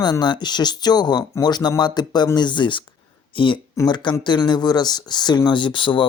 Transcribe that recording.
Що з цього можна мати певний зиск. І меркантильний вираз сильно зіпсував.